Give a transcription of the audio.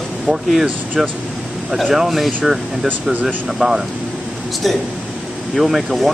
Porky is just a gentle nature and disposition about him. Stay. He will make a